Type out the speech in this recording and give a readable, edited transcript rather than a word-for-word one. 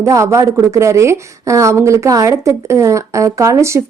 Award கொடுக்குறாரு. அவங்களுக்கு அடுத்த ஸ்காலர்ஷிப்.